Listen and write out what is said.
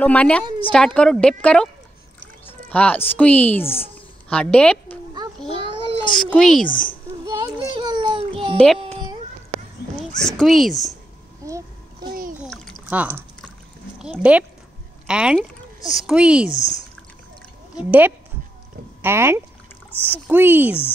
लो मान्या, start करो, dip करो। हाँ स्क्वीज, हाँ dip squeeze, dip squeeze, हाँ dip and squeeze, dip and squeeze.